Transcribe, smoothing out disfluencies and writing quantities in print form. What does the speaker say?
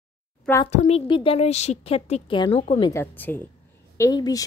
প্রাথমিক বিদ্যালয়ের শিক্ষার্থী কেন কমে যাচ্ছে এই বিষয়ে।